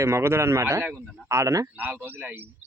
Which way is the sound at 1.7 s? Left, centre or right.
Right.